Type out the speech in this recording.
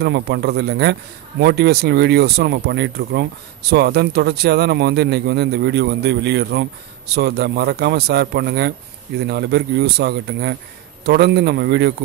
நம்ம பண்ணுறது இல்லைங்க, மோட்டிவேஷ்னல் வீடியோஸும் நம்ம பண்ணிகிட்ருக்குறோம். ஸோ அதன் தொடர்ச்சியாக தான் நம்ம வந்து இன்றைக்கி வந்து இந்த வீடியோ வந்து வெளியிடுறோம். ஸோ அதை மறக்காமல் ஷேர் பண்ணுங்கள். இது 4 பேருக்கு யூஸ் ஆகட்டுங்க. தொடர்ந்து நம்ம வீடியோக்கு.